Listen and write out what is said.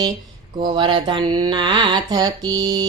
Govardhannath કી.